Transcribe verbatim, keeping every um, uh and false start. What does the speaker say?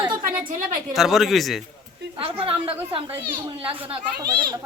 তারপরে কি হয়েছে? তারপর আমরা কইছি আমরা দিদিমণি লাগবে না, কত বড়।